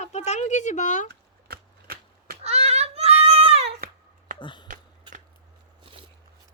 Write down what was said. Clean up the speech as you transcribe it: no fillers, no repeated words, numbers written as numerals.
아빠 당기지 마. 아빠!